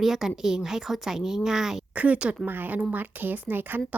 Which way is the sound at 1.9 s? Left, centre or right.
Right.